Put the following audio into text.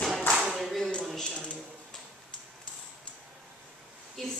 Slide is the one I really want to show you. It's